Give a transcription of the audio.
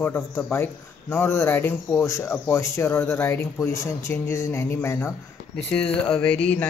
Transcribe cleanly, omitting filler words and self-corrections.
Of the bike, nor the riding posture or the riding position changes in any manner. This is a very nice.